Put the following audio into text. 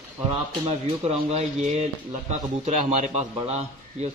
और आपको मैं व्यू कराऊंगा। ये लक्का कबूतर है हमारे पास बड़ा, ये।